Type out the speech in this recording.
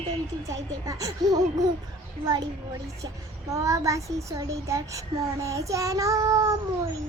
যাইতে বাড়ি পড়িছে বাবা বাসি শরীর মনে যেন মই।